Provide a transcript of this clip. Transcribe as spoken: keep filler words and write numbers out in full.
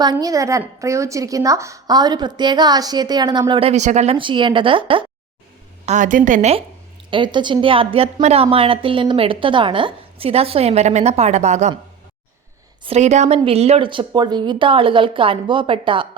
ഭംഗി തരാൻ പ്രയോഗിച്ചിരിക്കുന്ന ആ ഒരു പ്രത്യേക ആശയത്തെയാണ് നമ്മളിവിടെ വിശകലനം ചെയ്യേണ്ടത്. ആദ്യം തന്നെ എഴുത്തച്ഛന്റെ അധ്യാത്മരാമായണത്തിൽ നിന്നും എടുത്തതാണ് സീതാസ്വയംവരം എന്ന പാഠഭാഗം. ശ്രീരാമൻ വില്ലൊടിച്ചപ്പോൾ വിവിധ ആളുകൾക്ക് അനുഭവപ്പെട്ട